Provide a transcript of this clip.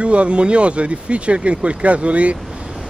Più armonioso, è difficile che in quel caso lì.